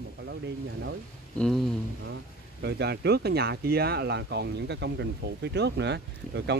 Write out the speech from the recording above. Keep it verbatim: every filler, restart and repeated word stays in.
Một cái lối đi nhà nối. Ừ. Đó. Rồi trước cái nhà kia là còn những cái công trình phụ phía trước nữa. Rồi công.